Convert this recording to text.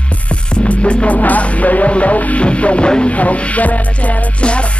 Bitch, I'm hot, lay low, just away, ho. Rat-a-tat-a-tat.